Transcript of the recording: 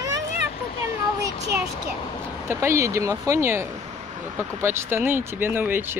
Мы купим новые чешки. Да поедем Афоне покупать штаны и тебе новые чешки.